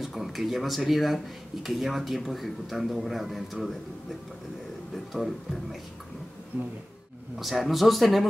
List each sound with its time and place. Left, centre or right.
0.0 s speech: centre
4.9 s speech: centre
6.5 s a sound: right
7.3 s speech: centre